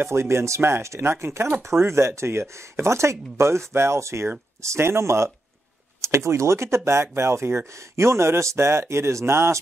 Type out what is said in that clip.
Definitely been smashed, and I can kind of prove that to you. If I take both valves here, stand them up, if we look at the back valve here, you'll notice that it is nice,